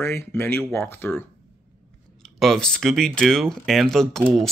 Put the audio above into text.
Menu walkthrough of Scooby-Doo and the Ghoul